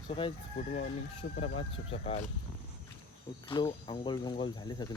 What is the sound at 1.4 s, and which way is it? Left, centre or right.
Speech, centre.